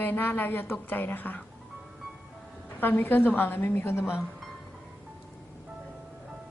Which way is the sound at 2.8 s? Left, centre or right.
Left.